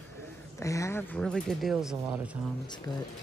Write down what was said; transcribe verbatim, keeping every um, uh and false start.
They have really good deals a lot of times, but.